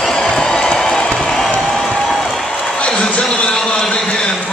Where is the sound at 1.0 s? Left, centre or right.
Left.